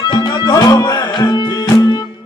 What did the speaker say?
जंग जोवे थी।